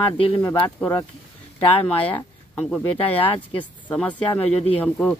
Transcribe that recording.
दिल में बात को रख टाइम आया हमको बेटा आज के समस्या में यदि हमको।